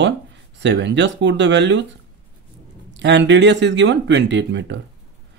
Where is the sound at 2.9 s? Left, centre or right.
Right.